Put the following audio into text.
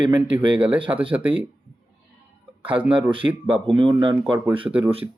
পেমেন্টটি হয়ে গেলে সাথে সাথেই খাজনার রসিদ বা ভূমি উন্নয়ন কর পরিষদের রসিদ।